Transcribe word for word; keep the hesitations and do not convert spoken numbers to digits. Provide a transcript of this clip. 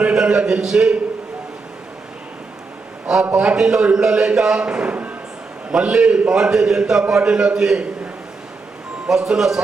కార్పొరేటర్గా గెలిచి ఆ పార్టీలో ఉండలేక మళ్ళీ భారతీయ జనతా పార్టీలోకి వస్తున్న.